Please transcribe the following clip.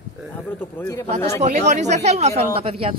Αύριο το πρωί. Πάντως πολλοί γονείς δεν θέλουν να φέρουν τα παιδιά τους.